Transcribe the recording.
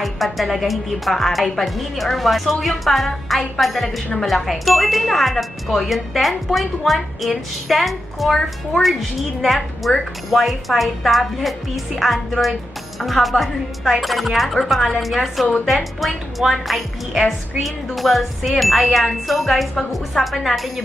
iPad talaga, hindi pang iPad mini or what. So, yung parang iPad talaga siya na malaki. So, ito yung nahanap ko, yung 10.1 inch, 10-core 4G network, Wi-Fi, tablet, PC, Android. Ang haba ng title niya or pangalan niya. So, 10.1 IPS screen dual SIM. Ayan. So, guys, pag-uusapan natin yung